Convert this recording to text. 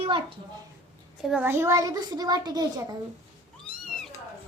वाटी, हे बघा, ही वाली दुसरी वाटी घ्यायची आता.